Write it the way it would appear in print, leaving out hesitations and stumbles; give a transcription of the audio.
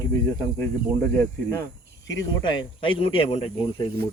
तुम्ही जे सांगताय, जे बोंड जे आहेत सिरीज. सिरीज मोठा आहे, साईज मोठी आहे बोंडाची. बोंड साईज.